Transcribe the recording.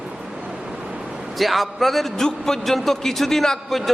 যে আপনাদের যুগ পর্যন্ত, কিছুদিন আগ পর্যন্ত।